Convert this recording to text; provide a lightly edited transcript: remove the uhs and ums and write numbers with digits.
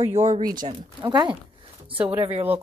Your region. Okay. So whatever your local